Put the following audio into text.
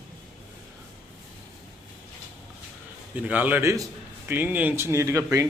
దీనికి already clean చేయించి నీట్గా పెయింట్.